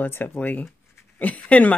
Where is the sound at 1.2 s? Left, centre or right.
Left.